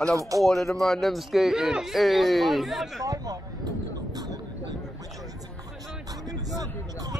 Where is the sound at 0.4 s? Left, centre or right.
Centre.